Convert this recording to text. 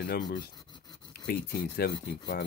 Numbers 18, 17, 5.